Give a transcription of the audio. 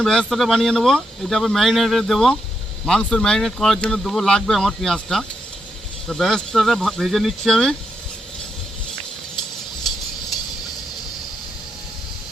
বেরেস্তাটা বানিয়ে নেবো। এটা আবার ম্যারিনেটে দেবো, মাংস ম্যারিনেট করার জন্য দেবো, লাগবে আমার পেঁয়াজটা। তো বেরেস্তাটা ভেজে নিচ্ছি আমি।